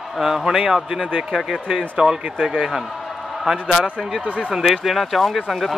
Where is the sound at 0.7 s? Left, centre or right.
Centre.